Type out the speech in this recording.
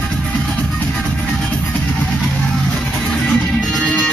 (no speech)